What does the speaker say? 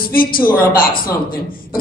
Speak to her about something.